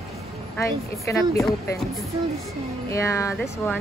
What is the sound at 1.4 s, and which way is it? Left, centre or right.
Speech, centre.